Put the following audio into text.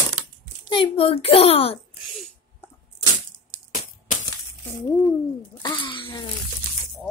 I forgot. Ooh, ah.